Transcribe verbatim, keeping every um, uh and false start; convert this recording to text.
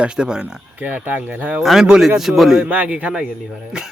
আসতে পারে না। কে টাঙ্গাইল? হ্যাঁ, আমি বলি, বলি। মাগি খানা গেলি পারে।